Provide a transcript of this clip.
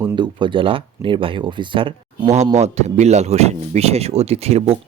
উপজেলা নির্বাহী অফিসার মোহাম্মদ বিল্লাল হোসেন। বিশেষ অতিথির।